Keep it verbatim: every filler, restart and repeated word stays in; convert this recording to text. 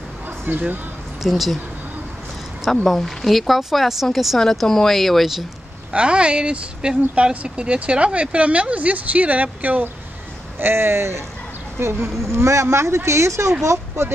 Entendeu? Entendi. Tá bom. E qual foi a ação que a senhora tomou aí hoje? Ah, eles perguntaram se podia tirar, pelo menos isso tira, né? Porque eu, é, mais do que isso eu vou poder.